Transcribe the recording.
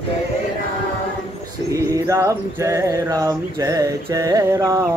Shri Ram Jai Ram Jai Jai Ram.